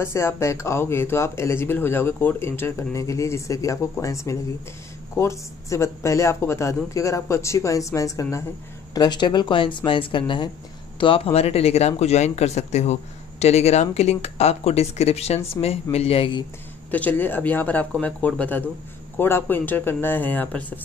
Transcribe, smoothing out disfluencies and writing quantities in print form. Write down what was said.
से आप बैक आओगे तो आप एलिजिबल हो जाओगे कोड इंटर करने के लिए, जिससे कि आपको कॉइन्स मिलेगी। कोड से पहले आपको बता दूं कि अगर आपको अच्छी कॉइन्स माइंस करना है, trustable coins mines करना है, तो आप हमारे टेलीग्राम को ज्वाइन कर सकते हो। टेलीग्राम की लिंक आपको डिस्क्रिप्शंस में मिल जाएगी। तो चलिए अब यहाँ पर आपको मैं कोड बता दूँ। कोड आपको इंटर करना है यहाँ पर।